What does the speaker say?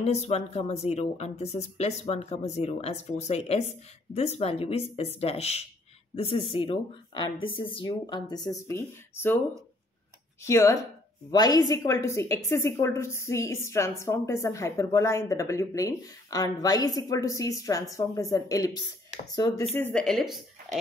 Minus 1 comma 0 and this is plus 1 comma 0 as foci S. This value is S dash. This is 0 and this is U and this is V. So here y is equal to c, x is equal to c is transformed as an hyperbola in the W plane and y is equal to c is transformed as an ellipse. So this is the ellipse.